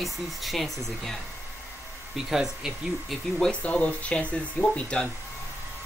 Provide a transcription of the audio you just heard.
Waste these chances again. Because if you waste all those chances, you'll be done.